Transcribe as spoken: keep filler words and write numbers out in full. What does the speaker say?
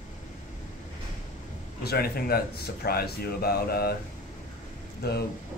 Was there anything that surprised you about uh, the